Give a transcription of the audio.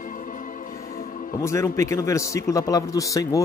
Vamos ler um pequeno versículo da palavra do Senhor.